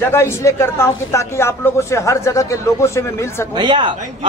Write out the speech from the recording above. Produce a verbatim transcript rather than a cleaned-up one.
जगह इसलिए करता हूं कि ताकि आप लोगों से, हर जगह के लोगों से मैं मिल सकूं। भैया।